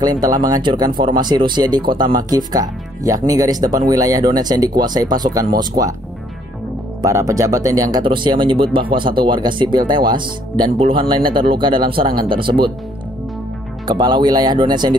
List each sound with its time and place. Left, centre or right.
0.0 s speech: centre
7.0 s speech: centre
13.8 s speech: centre